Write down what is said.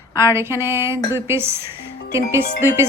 আর এখানে 2 piece, 3 piece, 2 piece.